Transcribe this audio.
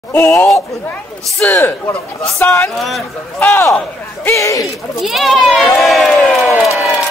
5、4、3、2、1，耶！